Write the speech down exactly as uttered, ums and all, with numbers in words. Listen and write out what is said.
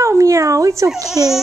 Meow, it's okay.